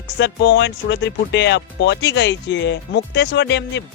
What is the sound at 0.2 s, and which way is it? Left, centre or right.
Speech, left.